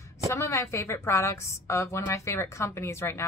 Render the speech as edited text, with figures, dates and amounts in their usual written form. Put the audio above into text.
Some of my favorite products of one of my favorite companies right now.